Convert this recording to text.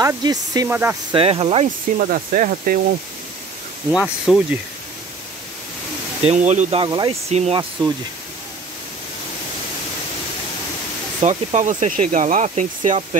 Lá de cima da serra, lá em cima da serra tem um açude. Tem um olho d'água lá em cima, um açude. Só que para você chegar lá tem que ser a pé.